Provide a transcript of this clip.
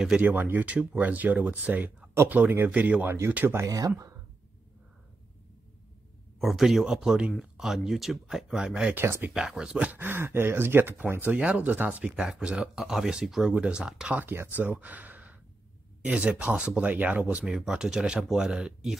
A video on YouTube, whereas Yoda would say, uploading a video on YouTube I am? Or video uploading on YouTube? I can't speak backwards, but as you get the point. So Yaddle does not speak backwards. Obviously, Grogu does not talk yet. So is it possible that Yaddle was maybe brought to Jedi Temple at an